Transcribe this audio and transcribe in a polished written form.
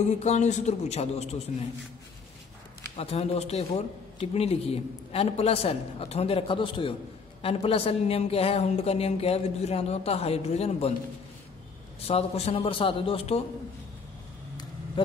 का आणविक सूत्र पूछा दोस्तों उसने। अथवा दोस्तों एक और टिप्पणी लिखी है N+L, अथवा दे रखा दोस्तों यो N+L नियम क्या है, हुंड का नियम क्या है, विद्युत ऋणात्मकता, हाइड्रोजन बंध। 7 क्वेश्चन नंबर 7 है दोस्तों।